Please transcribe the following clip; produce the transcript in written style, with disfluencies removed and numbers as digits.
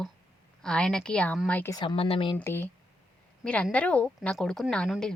ఆయనకి ఆ అమ్మాయికి సంబంధం ఏంటి? మీరందరూ నా కొడుకుని నా నుండి.